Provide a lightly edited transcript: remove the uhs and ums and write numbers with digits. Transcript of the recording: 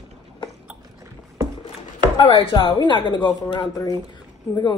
All right, y'all. We're not gonna go for round three. We're gonna